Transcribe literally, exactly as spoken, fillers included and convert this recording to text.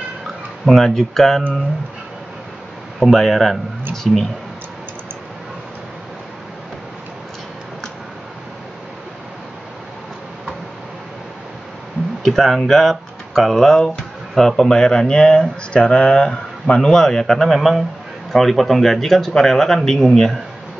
Mengajukan pembayaran di sini. Kita anggap kalau e, pembayarannya secara manual ya, karena memang kalau dipotong gaji kan sukarela kan bingung ya.